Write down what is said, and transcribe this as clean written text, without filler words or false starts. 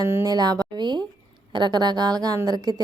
అన్ని లాభాలు రకరకాలుగా అందరికీ.